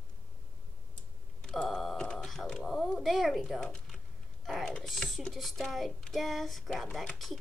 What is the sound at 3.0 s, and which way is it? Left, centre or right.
Speech, centre.